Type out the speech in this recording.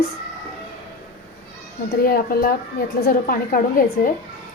नंतर हे आपल्याला यातलं सर्व पाणी काढून घ्यायचं आहे.